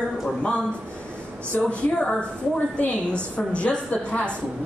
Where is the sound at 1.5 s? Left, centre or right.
Left.